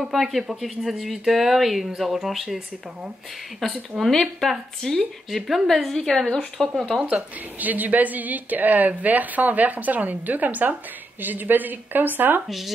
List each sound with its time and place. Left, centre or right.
0.0 s speech: centre
3.6 s speech: centre
7.6 s a woman's voice: right
12.4 s speech: centre